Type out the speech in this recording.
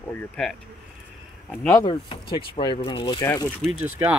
or your pet. Another tick spray we're going to look at, which we just got.